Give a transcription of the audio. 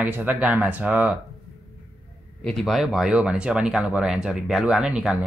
के छ त? गामा छ। यति भयो। भयो भने चाहिँ अब निकाल्नु पऱ्यो एन्सर। भ्यालु हाल्ने, निकाल्ने।